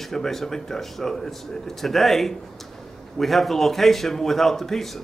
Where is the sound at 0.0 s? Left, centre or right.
Centre.